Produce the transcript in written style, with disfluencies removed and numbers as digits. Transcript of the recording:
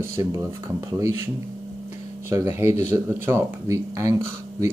A symbol of completion. So the head is at the top, the Ankh, the